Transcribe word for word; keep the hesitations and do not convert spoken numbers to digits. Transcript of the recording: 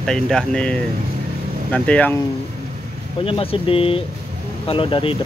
Indah nih. Nanti yang pokoknya masih di, kalau dari